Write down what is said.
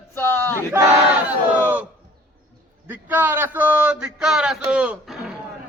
धिक्कार असो, धिक्कार असो.